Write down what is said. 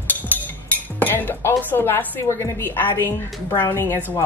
And also lastly, we're gonna be adding browning as well.